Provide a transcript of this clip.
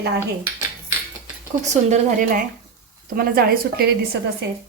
आहे, खूप सुंदर झालेला आहे. तुम्हाला जाळी सुटलेली दिसत असेल.